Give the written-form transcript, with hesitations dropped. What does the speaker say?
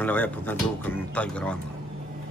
La voy a poner duro con un Estoy grabando.